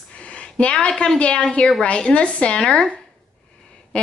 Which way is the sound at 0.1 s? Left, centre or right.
Left.